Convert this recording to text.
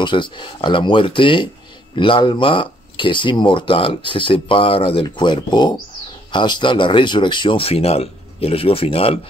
Entonces, a la muerte, el alma, que es inmortal, se separa del cuerpo hasta la resurrección final. Y la resurrección final.